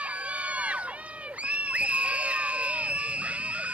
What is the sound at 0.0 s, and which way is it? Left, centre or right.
Crowd, right.